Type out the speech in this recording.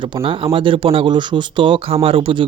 পোনা। আমাদের পোনাগুলো সুস্থ, খামার উপযোগী।